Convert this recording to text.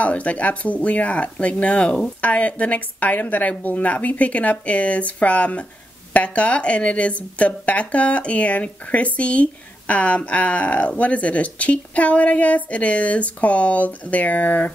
Like, absolutely not. Like, no. The next item that I will not be picking up is from Becca, and it is the Becca and Chrissy, what is it? A cheek palette, I guess. It is called their